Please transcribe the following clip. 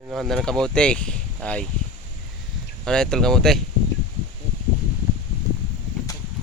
Ano ng kamote? Ay. Ano ito kamote?